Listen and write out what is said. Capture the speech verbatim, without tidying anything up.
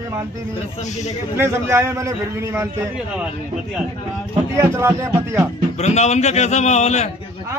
मानती नहीं, इतने समझाए मैंने फिर भी नहीं मानते। पतिया चलाते हैं पतिया। वृंदावन का कैसा माहौल है?